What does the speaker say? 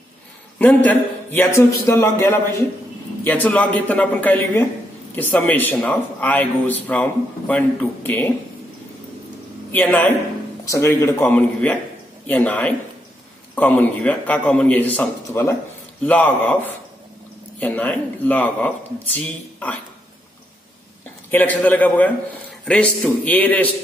नंतर याचं सुद्धा लॉग घ्यायला पाहिजे. याचं लॉग घेताना आपण काय लिहूया की summation of I goes from 1 to k N I, सगळीकडे कॉमन घेऊया, N I common घेऊया. का कॉमन घ्यायचं सांगतो तुम्हाला. Log of N I log of G I. हे लक्षात आलं का बघा. Raise to a raise.